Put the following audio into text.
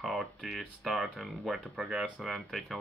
How to start and where to progress, and then taking a